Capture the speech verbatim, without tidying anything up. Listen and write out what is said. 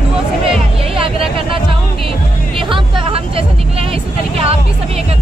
से मैं यही आग्रह करना चाहूँगी कि हम हम जैसे निकले हैं, इसी तरीके आप भी सभी।